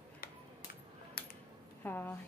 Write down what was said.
ହଁ।